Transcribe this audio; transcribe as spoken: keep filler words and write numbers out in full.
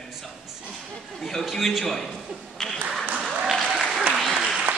Themselves. We hope you enjoy.